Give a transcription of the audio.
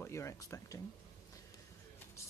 What you're expecting.